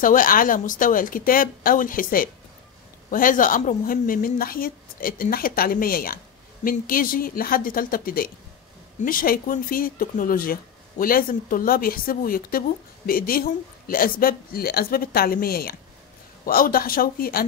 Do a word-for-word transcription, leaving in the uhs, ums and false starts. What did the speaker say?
سواء على مستوى الكتاب أو الحساب، وهذا أمر مهم من ناحية الناحية التعليمية، يعني من كيجي لحد تالتة ابتدائي مش هيكون فيه تكنولوجيا، ولازم الطلاب يحسبوا ويكتبوا بإيديهم لأسباب لأسباب التعليمية يعني. وأوضح شوقي أن.